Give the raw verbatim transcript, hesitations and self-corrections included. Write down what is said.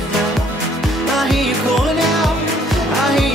I hear you calling out, I hear.